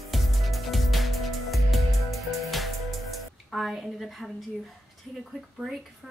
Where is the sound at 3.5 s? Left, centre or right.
Centre.